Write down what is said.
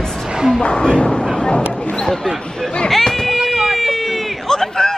Hey! Oh, the food!